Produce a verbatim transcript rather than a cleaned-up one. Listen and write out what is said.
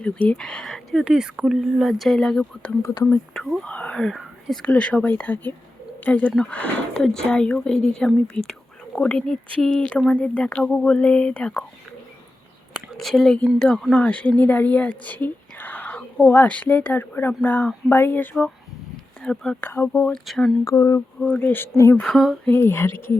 লুকিয়ে, যেহেতু স্কুল লজ্জায় লাগে প্রথম প্রথম একটু, আর স্কুলে সবাই থাকে তাই জন্য। তো যাই হোক, এইদিকে আমি ভিডিওগুলো করে নিচ্ছি তোমাদের দেখাবো বলে। দেখো ছেলে কিন্তু এখনও আসেনি, দাঁড়িয়ে আছি। ও আসলে তারপর আমরা বাড়ি আসবো, তারপর খাবো, স্নান করবো, রেস্ট নেবো, এই আর কি।